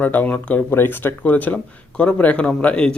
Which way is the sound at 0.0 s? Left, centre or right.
Left.